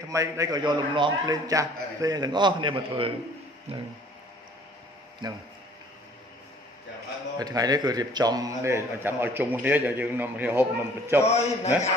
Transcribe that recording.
ថ្មីនេះក៏យកលំនាំភ្លេងចាស់ភ្លេងទាំងអស់គ្នាមកធ្វើហ្នឹងហ្នឹងហើយថ្ងៃនេះគឺរៀបចំនេះចាំឲ្យជុំគ្នាយើងនាំគ្នាហូបនំបញ្ចុកណា។